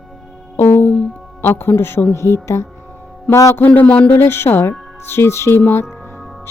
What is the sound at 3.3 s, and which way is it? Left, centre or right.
Speech, left.